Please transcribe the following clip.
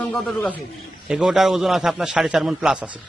কতটুকু আছে? এই গরুটার ওজন আছে আপনার 4.5 মণ প্লাস আছে।